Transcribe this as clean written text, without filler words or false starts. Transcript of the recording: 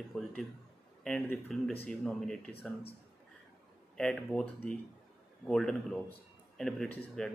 Positive, and the film received nominations at both the Golden Globes and British Academy.